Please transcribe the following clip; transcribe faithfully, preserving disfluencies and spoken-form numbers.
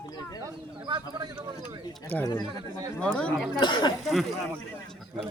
দারুণ।